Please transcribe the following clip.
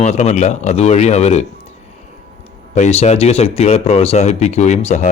മാത്രമല്ല, അതുവഴി അവർ പൈശാചിക ശക്തികളെ പ്രോത്സാഹിപ്പിക്കുകയും.